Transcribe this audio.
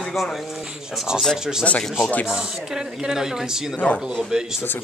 That's awesome. Looks like a Pokemon. Even though you can see in the dark a little bit, you still can.